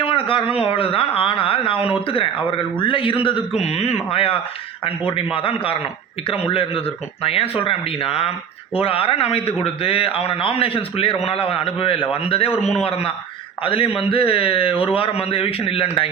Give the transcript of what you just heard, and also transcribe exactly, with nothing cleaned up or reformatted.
முக்கியமான காரணமும் அவ்வளவுதான். ஆனால் நான் ஒன்று ஒத்துக்கிறேன், அவர்கள் உள்ளே இருந்ததுக்கும் மாயா அண்ட் பூர்ணிமா தான் காரணம், விக்ரம் உள்ளே இருந்ததற்கும். நான் ஏன் சொல்கிறேன் அப்படின்னா, ஒரு அரண் அமைத்து கொடுத்து அவனை நாமினேஷன்ஸ்குள்ளேயே ரொம்ப நாளாக அவன் அனுப்பவே இல்லை. வந்ததே ஒரு மூணு வாரம் தான். அதுலேயும் வந்து ஒரு வாரம் வந்து எவிக்ஷன் இல்லைன்ட்டாங்க.